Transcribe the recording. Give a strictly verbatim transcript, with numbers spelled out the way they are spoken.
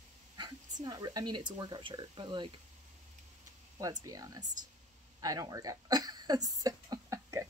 It's not, I mean, it's a workout shirt, but like, let's be honest. I don't work out. So, okay.